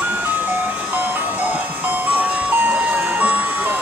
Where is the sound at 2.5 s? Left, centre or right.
Right.